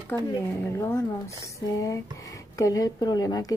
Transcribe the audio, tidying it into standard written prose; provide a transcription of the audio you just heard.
Carmelo, no sé qué es el problema que